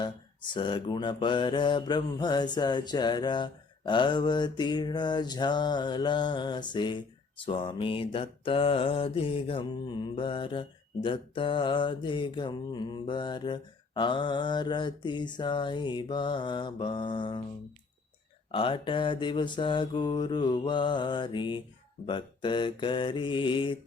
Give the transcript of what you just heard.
सगुण परब्रह्म सचरा अवतीर्ण झालासे. स्वामी दत्ता दिगंबर, दत्ता दिगंबर, आरती साई बाबा. 8 दिवस गुरुवारी भक्त करीत.